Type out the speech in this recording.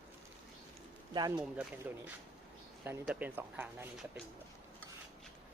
ด้านมุมจะเป็นตัวนี้ ด้านนี้จะเป็นสองทาง ด้านนี้จะเป็น